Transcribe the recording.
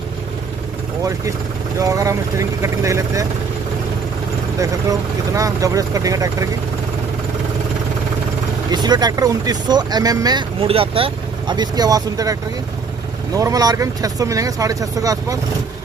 और इसकी जो अगर हम स्टीयरिंग की कटिंग देख लेते हैं, देख सकते हो कितना ज़बरदस्त कटिंग है ट्रैक्टर की। इसीलिए ट्रैक्टर 2900 mm में मुड़ जाता है। अभी इसकी आवाज़ सुनते हैं ट्रैक्टर की। नॉर्मल RPM 600 मिलेंगे, 650 के आसपास।